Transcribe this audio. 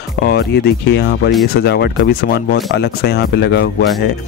और ये देखिए यहाँ पर ये सजावट का भी सामान बहुत अलग सा यहाँ पे लगा हुआ है।